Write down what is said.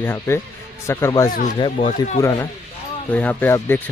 यहाँ पे सक्करबाग ज़ू है, बहुत ही पुराना। तो यहाँ पे आप देख।